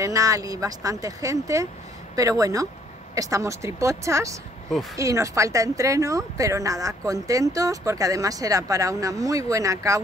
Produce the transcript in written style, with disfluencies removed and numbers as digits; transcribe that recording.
Arenal y bastante gente, pero bueno, estamos tripochas y nos falta entreno, pero nada, contentos porque además era para una muy buena causa.